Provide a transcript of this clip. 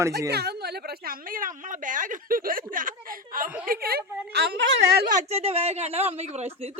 അതൊന്നുമല്ല പ്രശ്നം. അമ്മയ്ക്ക് നമ്മളെ ബാഗ്, അമ്മയ്ക്ക് നമ്മളെ ബാഗും അച്ഛന്റെ ബാഗും കണ്ടോ അമ്മയ്ക്ക് പ്രശ്നം.